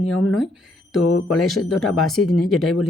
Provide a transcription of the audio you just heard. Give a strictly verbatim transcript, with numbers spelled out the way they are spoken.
নিয়ম নয়। তো কলাই সেদ্ধটা বাসি দিনে যেটাই বলি।